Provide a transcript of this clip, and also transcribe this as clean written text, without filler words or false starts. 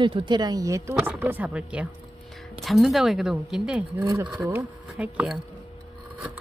도테랑이 얘 또 잡을게요. 잡는다고 하니까 너무 웃긴데 요 녀석도 할게요.